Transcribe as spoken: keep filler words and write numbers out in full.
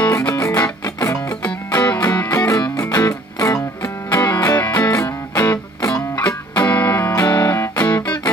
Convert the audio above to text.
(no speech)